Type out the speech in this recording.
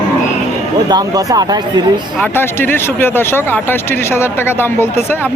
ওই দাম কত? 28-30। 28-30। সুপ্রিয় দর্শক, 28-30 হাজার টাকা দাম বলতেছে।